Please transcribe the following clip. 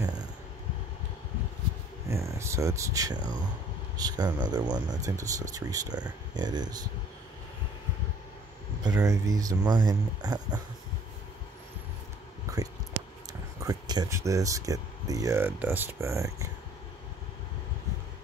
Yeah, so it's chill. Just got another one. I think this is a 3-star. Yeah, it is. Better IVs than mine. Quick catch this. Get the dust back.